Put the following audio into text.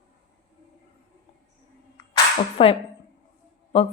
ఒక